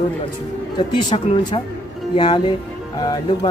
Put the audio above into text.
गर्छु, जति सक्नुहुन्छ यहाँले।